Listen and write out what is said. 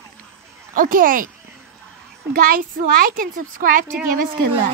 Okay. Guys, like and subscribe to give us good luck.